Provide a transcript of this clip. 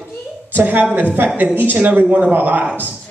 to have an effect in each and every one of our lives.